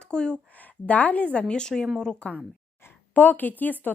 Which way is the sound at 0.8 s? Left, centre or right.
Left.